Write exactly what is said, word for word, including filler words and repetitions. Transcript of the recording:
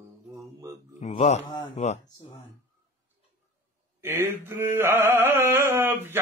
मोहम्मद। वाह वाह। सुभान। इत्र।